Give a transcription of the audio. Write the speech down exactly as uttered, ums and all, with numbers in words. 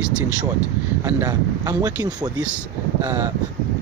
In short, and uh, I'm working for this uh,